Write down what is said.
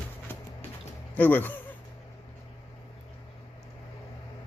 아이고, 아이고.